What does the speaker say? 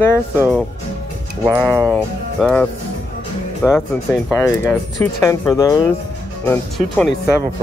There, so wow, that's insane fire, you guys. 210 for those, and then 227 for